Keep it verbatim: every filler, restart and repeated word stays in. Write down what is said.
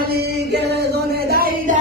মালিকের জনে দাই।